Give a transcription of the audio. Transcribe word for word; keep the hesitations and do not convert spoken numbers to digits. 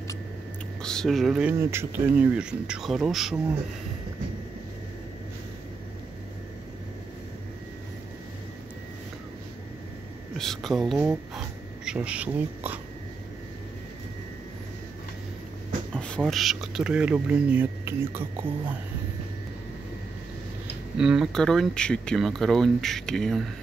К сожалению, что-то я не вижу ничего хорошего. Эскалоп, шашлык. А фарша, который я люблю, нет никакого. Макарончики, макарончики.